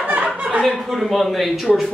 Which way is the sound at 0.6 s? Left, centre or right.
Centre.